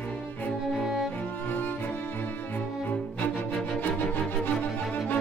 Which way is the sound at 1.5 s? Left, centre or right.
Left.